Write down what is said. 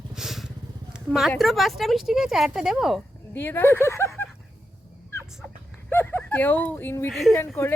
মাত্র 5টা মিষ্টি খেয়েছে, আর একটা দেবো? দিয়ে দাও। কেউ ইনভিটেশন করলে।